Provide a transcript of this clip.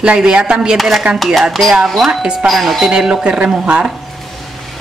La idea también de la cantidad de agua es para no tenerlo que remojar.